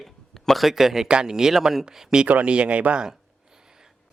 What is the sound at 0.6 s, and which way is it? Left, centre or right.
Speech, centre.